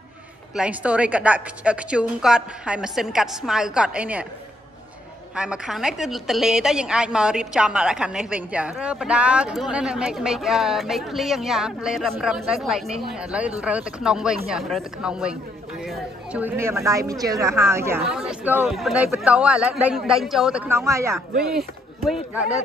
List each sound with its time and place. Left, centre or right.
0.6 s a woman's voice: centre
5.3 s a woman's voice: centre